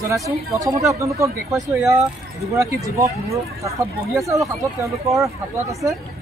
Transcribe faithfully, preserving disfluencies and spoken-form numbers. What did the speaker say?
জনাইছোঁ। প্ৰথমতে আপোনালোকক দেখুৱাইছোঁ, এয়া দুগৰাকী যুৱক মোৰ কাষত বহি আছে আৰু হাতত তেওঁলোকৰ হাতত আছে।